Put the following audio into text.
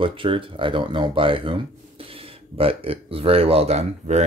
Butchered, I don't know by whom, but it was very well done. Very